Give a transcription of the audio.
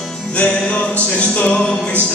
Δεν το ξεστόμησα.